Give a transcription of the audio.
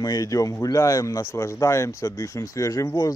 Мы идем гуляем, наслаждаемся, дышим свежим воздухом.